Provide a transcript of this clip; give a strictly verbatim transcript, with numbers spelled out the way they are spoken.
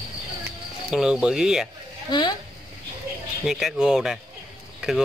Con lươn bự dữ vậy? Ừ. Như cá rô nè. Cá rô.